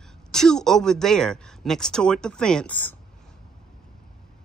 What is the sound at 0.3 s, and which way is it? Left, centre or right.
Speech, centre.